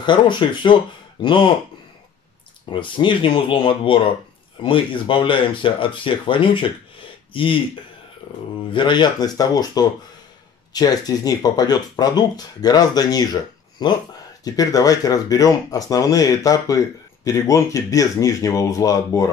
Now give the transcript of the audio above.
Хороший все, но с нижним узлом отбора мы избавляемся от всех вонючек, и вероятность того, что часть из них попадет в продукт, гораздо ниже. Но теперь давайте разберем основные этапы перегонки без нижнего узла отбора.